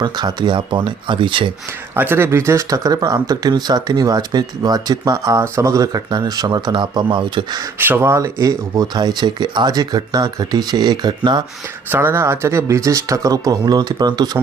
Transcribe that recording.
પણ ખાતરી આપવામાં આવી છે. આચાર્ય બ્રિજેશ ઠક્કરે પણ આમતક ટીવી સાથેની વાતચીતમાં આ સમગ્ર ઘટનાને સમર્થન આપવામાં આવ્યું છે. સવાલ એ ઊભો થાય છે કે આ જે ઘટના ઘટી છે એ ઘટના શાળાના આચાર્ય બ્રિજેશ ઠક્કર ઉપર હુમલો નથી, પરંતુ